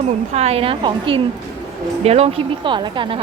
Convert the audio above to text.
มุนไพรนะของกิน เดี๋ยวลงคลิปนี้ก่อนแล้วกันนะคะ